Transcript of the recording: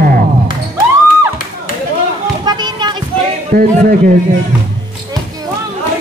Patiin nga ang score. 10 seconds.